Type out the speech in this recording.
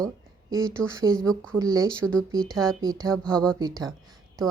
YouTube Facebook খুললে শুধু পিঠা পিঠা ভাপা পিঠা। তো।